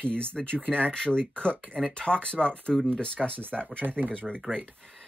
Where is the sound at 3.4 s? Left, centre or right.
Right.